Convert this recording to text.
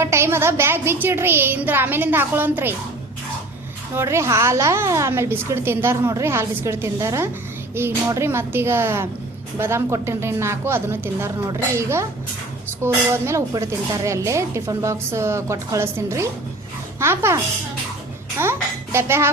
Time ಅದ, bag ಬಿಚ್ಚಿಡ್ರಿ Indra ಆಮೇಲಿಂದ ಹಾಕೊಳ್ಳೋಂತ್ರಿ. ನೋಡ್ರಿ, ಹಾಲ ಆಮೇಲೆ ಬಿಸ್ಕಿಟ್ ತಿಂದಾರ ನೋಡ್ರಿ, ಹಾಲು ಬಿಸ್ಕಿಟ್ ತಿಂದಾರ. ಈಗ ನೋಡ್ರಿ, ಮತ್ತೀಗ ಬಾದಾಮ್ ಕೊಟ್ಟಿನ್ರಿ ನಾಲ್ಕು, ಅದನ್ನು ತಿಂದಾರ ನೋಡ್ರಿ. ಈಗ ಸ್ಕೂಲ್ಗೆ ಹೋದ್ಮೇಲೆ ಉಪ್ಪಿಟ್ಟು ತಿಂತಾರ್ರಿ. ಅಲ್ಲೇ ಟಿಫನ್ ಬಾಕ್ಸ್ ಕೊಟ್ಟು ಕಳಿಸ್ತೀನಿ ರೀ. ಹಾಂಪ, ಹಾಂ, ಡಬ್ಬೆ.